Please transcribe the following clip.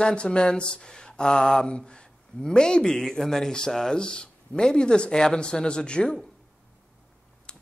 Sentiments. Maybe, and then he says, maybe this Abendsen is a Jew.